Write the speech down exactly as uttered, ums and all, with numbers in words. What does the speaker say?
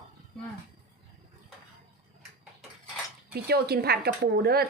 พี่โจกินผัดกระปูเด้อ